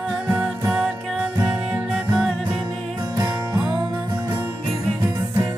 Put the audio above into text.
Örterken benimle kalbimi, al aklım gibisin.